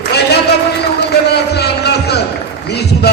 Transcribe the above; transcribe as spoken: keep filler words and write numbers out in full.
पहिल्यांदा कोणी निवडून देणार असेल आणला असेल, मी सुद्धा.